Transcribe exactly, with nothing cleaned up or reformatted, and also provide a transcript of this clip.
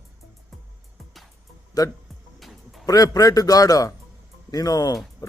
That pray pray to God. ನೀನು.